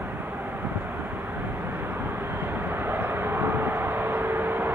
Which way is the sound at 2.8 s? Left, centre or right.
Right.